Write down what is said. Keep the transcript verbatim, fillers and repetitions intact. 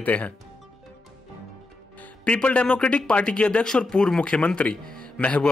हैं। People democratic party के अध्यक्ष और पूर्व मुख्यमंत्री महबूबा।